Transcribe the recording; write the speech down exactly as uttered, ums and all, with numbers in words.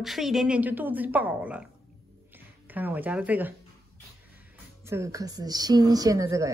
吃一点点就肚子就饱了。看看我家的这个，这个可是新鲜的这个。